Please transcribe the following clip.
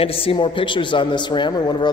And to see more pictures on this Ram or one of our